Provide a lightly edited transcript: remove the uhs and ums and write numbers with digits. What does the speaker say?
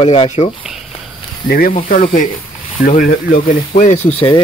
Al gallo. Les voy a mostrar lo que les puede suceder.